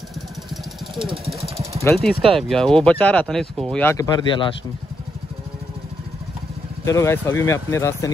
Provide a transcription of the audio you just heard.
गलती इसका है भैया, वो बचा रहा था ना इसको, वो आके भर दिया लास्ट में। चलो गाइस अभी मैं अपने रास्ते।